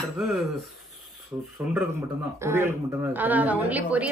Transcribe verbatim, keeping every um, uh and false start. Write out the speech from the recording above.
சுண்டறதுக்கு மட்டும்தான், பொரியலுக்கு மட்டும்தான். அதான் ஒன்லி பொரியல்.